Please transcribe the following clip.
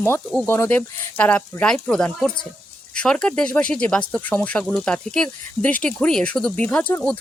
মত ও গণদেব তারা রায় প্রদান করছে। সরকার দেশবাসীর যে বাস্তব সমস্যাগুলো তা থেকে দৃষ্টি ঘুরিয়ে শুধু বিভাজন ও